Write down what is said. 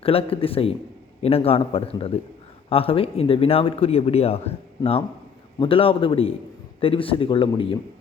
கிழக்கு திசையும் இனங்காணப்படுகின்றது. ஆகவே இந்த வினாவிற்குரிய விடையாக நாம் முதலாவது விடையை தெரிவு செய்து கொள்ள முடியும்.